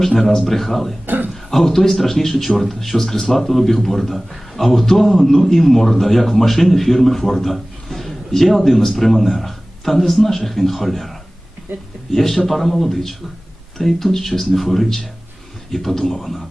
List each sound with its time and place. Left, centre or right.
0.0 s a man's voice: centre
1.0 s a sound: right
1.3 s a man's voice: centre
12.1 s a man's voice: centre